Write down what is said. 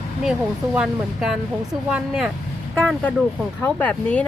นี่หงสุวรรณเหมือนกัน หงสุวรรณเนี่ยก้านกระดูกของเขาแบบนี้